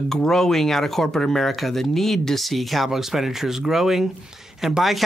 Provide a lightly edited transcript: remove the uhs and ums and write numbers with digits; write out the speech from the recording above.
growing out of corporate America, the need to see capital expenditures growing. And by